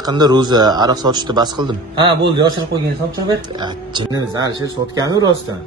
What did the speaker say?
Yaqinda ro'za, aroq sotishni bas qildim. Ha, bo'ldi, yoshirib qo'ygan topshirib ber. Jinnimisan, Alisher, sotgani rostdan.